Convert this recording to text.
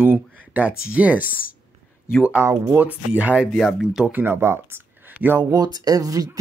Know that yes, you are what the hype they have been talking about. You are what everything.